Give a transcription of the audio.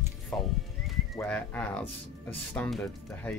fault, whereas as standard the